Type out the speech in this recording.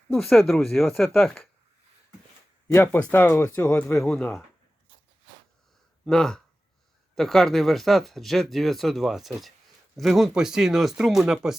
Ну все, друзі, оце так я поставив ось цього двигуна на токарний верстат Jet 920. Двигун постійного струму на